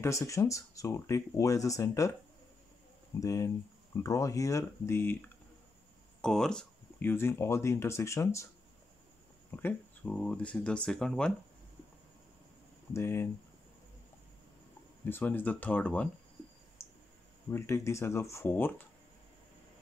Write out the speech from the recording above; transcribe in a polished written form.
Intersections. So take O as a center, then draw here the curves using all the intersections. Okay, so this is the second one, then this one is the third one. We'll take this as a fourth.